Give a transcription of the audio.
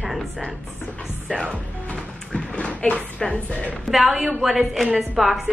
10 cents. So expensive. Value of what is in this box